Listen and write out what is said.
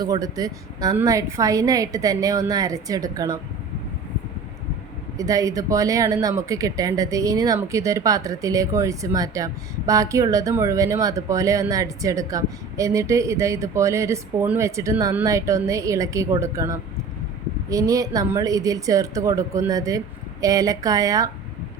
കൊടുത്ത് നന്നായിട്ട് ഫൈനായിട്ട് തന്നെ ഒന്ന് അരച്ചെടുക്കണം. ഇതുപോലെയാണ് നമുക്ക് കിട്ടേണ്ടത്. ഇനി നമുക്കിതൊരു പാത്രത്തിലേക്ക് ഒഴിച്ചു മാറ്റാം. ബാക്കിയുള്ളത് മുഴുവനും അതുപോലെ ഒന്ന് അടിച്ചെടുക്കാം. എന്നിട്ട് ഇതുപോലെ ഒരു സ്പൂൺ വെച്ചിട്ട് നന്നായിട്ടൊന്ന് ഇളക്കി കൊടുക്കണം. ഇനി നമ്മൾ ഇതിൽ ചേർത്ത് കൊടുക്കുന്നത് ഏലക്കായ.